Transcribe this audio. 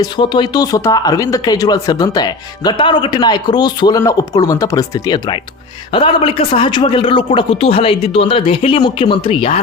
ಸೋತೋಯ್ತು. ಸ್ವತಃ ಅರವಿಂದ ಕೇಜ್ರಿವಾಲ್ ಸೇರಿದಂತೆ ಘಟಾನುಘಟಿ ನಾಯಕರು ಸೋಲನ್ನ ಒಪ್ಕೊಳ್ಳುವಂತ ಪರಿಸ್ಥಿತಿ ಎದುರಾಯಿತು. ಅದಾದ ಬಳಿಕ ಸಹಜವಾಗಿ ಎಲ್ಲರಲ್ಲೂ ಕೂಡ ಕುತೂಹಲ ಇದ್ದಿದ್ದು ಅಂದ್ರೆ ದೆಹಲಿ ಮುಖ್ಯಮಂತ್ರಿ ಯಾರು?